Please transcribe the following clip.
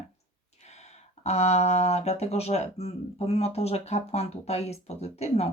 A dlatego, że pomimo to, że kapłan tutaj jest pozytywną